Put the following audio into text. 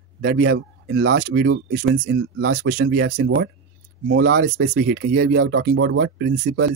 That we have in last video, students, in last question we have seen what? Molar specific heat. Here we are talking about what? Principal